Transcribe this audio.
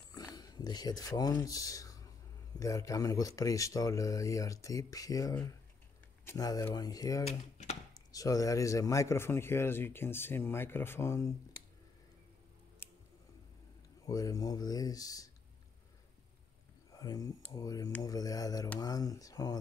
The headphones, they are coming with pre-installed eartip here, another one here. So there is a microphone here, as you can see, microphone. We remove this, we remove the other one. Oh,